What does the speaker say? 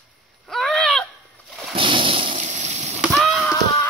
Ah! Ah!